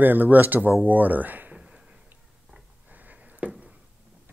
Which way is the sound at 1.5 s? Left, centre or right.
Centre.